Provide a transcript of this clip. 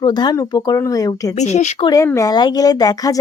প্রধান উপকরণ হয়ে উঠেছে। বিশেষ করে মেলায় গেলে দেখা